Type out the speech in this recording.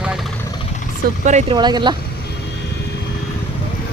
Super ಐತ್ರಿ ಒಳಗೆಲ್ಲ.